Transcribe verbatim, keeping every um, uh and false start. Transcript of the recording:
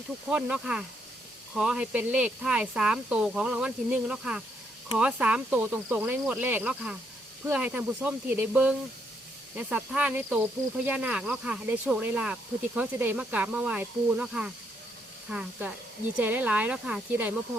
ทุกคนเนาะค่ะ ขอให้เป็นเลขท้ายสามโตวของรางวัลที่หนึ่งเนาะค่ะ ขอสามโตวตรงๆในงวดแรกเนาะค่ะ เพื่อให้ท่านผู้ชมที่ได้เบิ้งและศรัทธาในโตปูพญานาคเนาะค่ะ ได้โชคได้ลาภเพื่อที่เขาจะได้มากราบมาไหว้ปูเนาะค่ะ ค่ะก็ดีใจหลายๆเนาะค่ะ ที่ได้มาพอ